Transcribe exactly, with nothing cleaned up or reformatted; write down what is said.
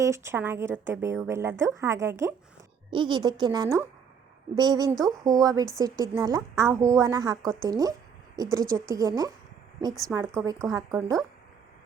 Taste ಚೆನ್ನಾಗಿರುತ್ತೆ ಬೇವು ಬೆಲ್ಲದ್ದು. ಹಾಗಾಗಿ ಈಗ ಇದಕ್ಕೆ ನಾನು ಬೇವಿಂದು ಹೂವು ಬಿಡಿಸಿಟ್ಟಿದ್ನಲ್ಲ, ಆ ಹೂವನ್ನು ಹಾಕ್ಕೋತೀನಿ. ಇದ್ರ ಜೊತೆಗೇ ಮಿಕ್ಸ್ ಮಾಡ್ಕೋಬೇಕು ಹಾಕ್ಕೊಂಡು.